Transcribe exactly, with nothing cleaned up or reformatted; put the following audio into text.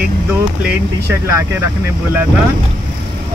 एक दो plane T shirt ला के रखने बोला था।